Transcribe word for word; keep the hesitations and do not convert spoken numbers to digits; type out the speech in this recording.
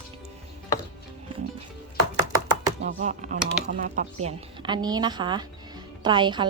เราก็เอาน้องเขามาปรับเปลี่ยน อันนี้นะคะ Tri